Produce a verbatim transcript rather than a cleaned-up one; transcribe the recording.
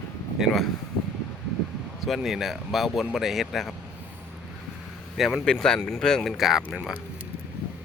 เห็นปะ ส่วนนี้เนี่ยบ่าวบนบ่ได้เฮ็ดนะครับ เนี่ยมันเป็นสันเป็นเพิ่งเป็นกาบเห็นปะ